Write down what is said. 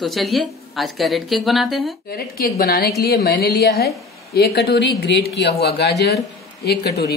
तो चलिए आज कैरेट केक बनाते हैं। कैरेट केक बनाने के लिए मैंने लिया है एक कटोरी ग्रेट किया हुआ गाजर, एक कटोरी।